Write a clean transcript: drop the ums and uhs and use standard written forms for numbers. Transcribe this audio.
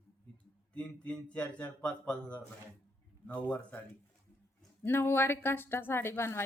3-3, 4-4, 5-5 हजाराचा आहे नऊवार साडी. नऊवारी काष्टा साडी बनवायची.